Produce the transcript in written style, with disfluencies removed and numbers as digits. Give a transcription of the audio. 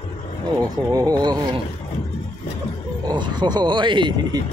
โอ้โห โอ้โห